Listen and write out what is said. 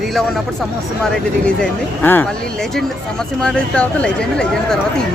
3లో ఉన్నప్పుడు సమరసింహారెడ్డి రిలీజ్ అయింది. మళ్ళీ లెజెండ్, సమరసింహారెడ్డి తర్వాత లెజెండ్, లెజెండ్ తర్వాత.